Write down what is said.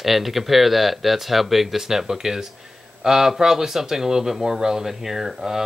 And to compare that, that's how big this netbook is. Probably something a little bit more relevant here.